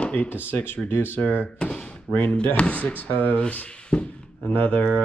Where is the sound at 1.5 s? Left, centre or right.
Left.